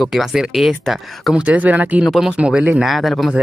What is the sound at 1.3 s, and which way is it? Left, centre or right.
Speech, centre.